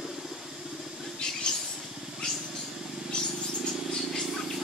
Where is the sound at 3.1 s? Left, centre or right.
Left.